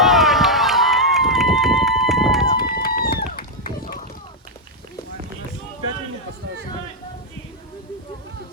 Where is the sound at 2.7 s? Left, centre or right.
Left.